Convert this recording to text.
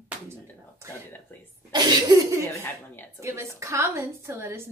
Please don't do that. Don't do that, please. We haven't had one yet. So give us comments to let us